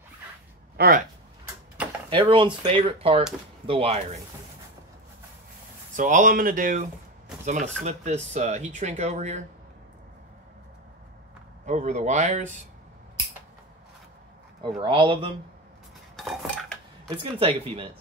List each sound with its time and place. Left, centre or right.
0.7 s speech: right
2.0 s speech: right
5.9 s speech: right
11.6 s speech: right
14.8 s speech: right
16.2 s cutlery: centre
17.2 s speech: right